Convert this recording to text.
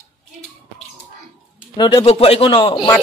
Lho udah bobok iku no.